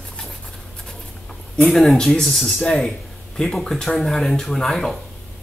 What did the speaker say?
Even in Jesus' day, people could turn that into an idol.